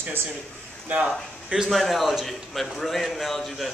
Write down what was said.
Can't see me. Now, here's my analogy, my brilliant analogy that